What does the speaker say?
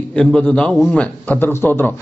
என்பதுதான் உண்மை. கர்த்தருக்கு ஸ்தோத்திரம்.